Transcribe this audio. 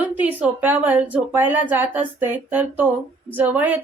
ती सोफ्यावर झोपायला जात असते तर तो जवळ.